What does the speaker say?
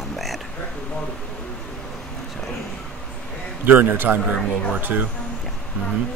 Combat. So, During your time during World War II? Yeah. Mm-hmm.